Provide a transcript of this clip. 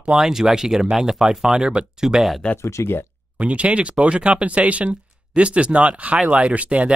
Lines, you actually get a magnified finder, but too bad. That's what you get. When you change exposure compensation, this does not highlight or stand